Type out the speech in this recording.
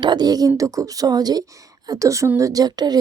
দিয়ে কিন্তু খুব সহজেই এত সুন্দর যে একটা।